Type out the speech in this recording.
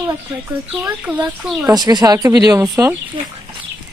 Kuvak kuvak kuvak kuvak kuvak. Başka şarkı biliyor musun? Yok.